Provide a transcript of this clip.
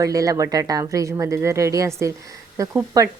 उकडलेला बटाटा फ्रीजमध्ये जर रेडी असतील तर खूप पटकन.